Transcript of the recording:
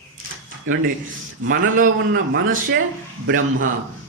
ఏమండి, మనలో ఉన్న మనస్సే బ్రహ్మ.